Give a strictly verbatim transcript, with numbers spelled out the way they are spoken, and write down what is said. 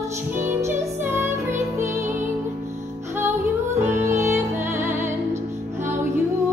Changes everything, how you live and how you.